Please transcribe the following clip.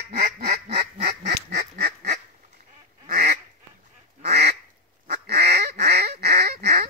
(no speech)